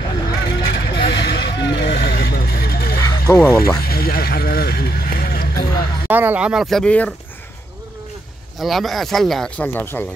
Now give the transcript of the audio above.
قوة والله. أنا العمل كبير. العمل صلى صلى صلى.